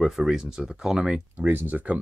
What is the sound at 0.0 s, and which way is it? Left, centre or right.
Speech, centre.